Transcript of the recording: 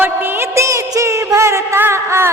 पोटी तिची भरता.